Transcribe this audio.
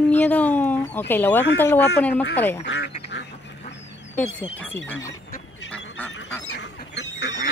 Miedo. Ok, la voy a juntar, lo voy a poner más para allá. A ver si aquí sí viene.